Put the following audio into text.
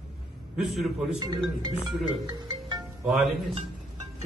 Bir sürü polis müdürümüz, bir sürü valimiz.